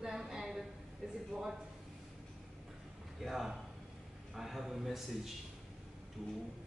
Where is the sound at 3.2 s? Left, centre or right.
Centre.